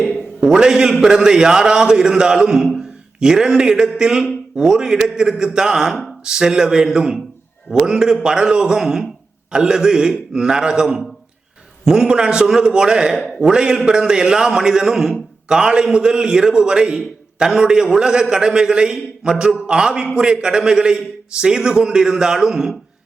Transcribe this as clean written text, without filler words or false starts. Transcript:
உலகில் பிறந்த யாராக இருந்தாலும் இரண்டு இடத்தில் ஒரு இடத்திற்குத்தான் செல்ல வேண்டும். ஒன்று பரலோகம் அல்லது நரகம். முன்பு நான் சொன்னது போல உலகில் பிறந்த எல்லா மனிதனும் காலை முதல் இரவு வரை தன்னுடைய உலக கடமைகளை மற்றும் ஆவிக்குரிய கடமைகளை செய்து கொண்டிருந்தாலும்,